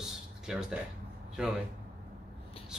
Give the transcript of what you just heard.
Clear as day. Do you know what I mean?